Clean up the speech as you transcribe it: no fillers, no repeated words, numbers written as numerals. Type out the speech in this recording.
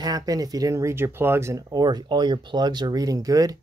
Happen if you didn't read your plugs and or all your plugs are reading good.